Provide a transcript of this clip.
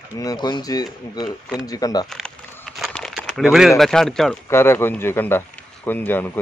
ഇന്ന് കൊഞ്ച് കണ്ട ചാട് ചാടും. കര കൊഞ്ച് കണ്ട കൊഞ്ചാണ്.